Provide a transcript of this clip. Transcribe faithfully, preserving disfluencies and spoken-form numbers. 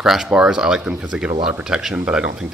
Crash bars, I like them because they give a lot of protection, but I don't think